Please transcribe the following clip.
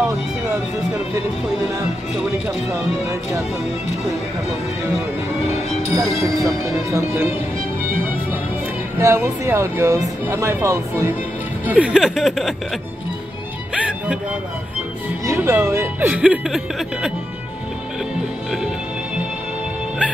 Oh, too, I was just gonna finish cleaning up, so when he comes home, I got something clean to come home to and try to fix something or something. Yeah, we'll see how it goes. I might fall asleep. I know that actress. You know it.